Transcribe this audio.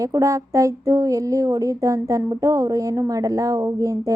ಕೂಡ ಆಗ್ತಾಯಿತ್ತು, ಎಲ್ಲಿ ಹೊಡೆಯುತ್ತೋ ಅಂತ ಅಂದ್ಬಿಟ್ಟು ಅವರು ಏನೂ ಮಾಡಲ್ಲ ಹೋಗಿ ಅಂತ.